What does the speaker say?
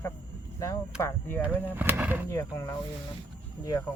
ครับแล้วฝากเหยื่อด้วยนะครับเป็นเหยื่อของเราเองครับเหยื่อของ